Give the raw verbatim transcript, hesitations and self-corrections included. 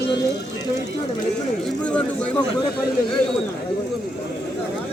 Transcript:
ఇప్పుడు.